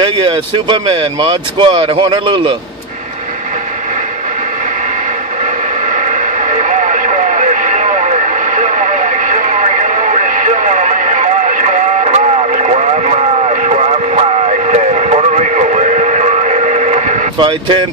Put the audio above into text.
Yeah, Superman, Mod Squad, Honolulu. Mod Squad is silver, silver like silver, gold is silver, man, Mod Squad. Mod Squad, Mod Squad, 510, Puerto Rico. 510.